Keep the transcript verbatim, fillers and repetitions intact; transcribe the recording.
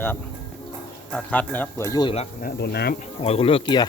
ครับ คลัตช์นะครับเปื่อยยุ่ยอยู่แล้วนะโดนน้ำ oil cooler เกียร์